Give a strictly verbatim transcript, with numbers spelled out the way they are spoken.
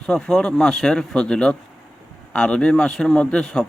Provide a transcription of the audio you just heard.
সফর মাসের ফজিলত। আরবি মাসের মধ্যে।